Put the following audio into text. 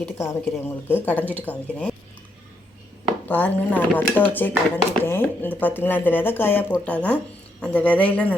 காமிக்கிறேன் உங்களுக்கு, கடைஞ்சிட்டு காமிக்கிறேன். பாருங்கள், நான் மற்ற வச்சே கடைஞ்சிட்டேன். இந்த பார்த்தீங்களா, இந்த விதைக்காயாக போட்டால் தான் அந்த விதையில.